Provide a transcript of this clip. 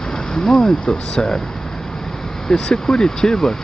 Muito sério. E se Curitiba,